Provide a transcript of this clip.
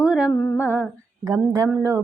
గంధంలో.